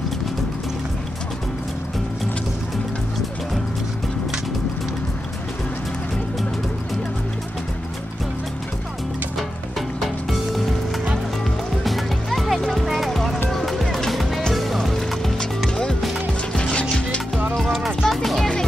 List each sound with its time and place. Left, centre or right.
9.8 s music: centre
11.8 s music: centre
16.5 s music: centre
17.7 s music: centre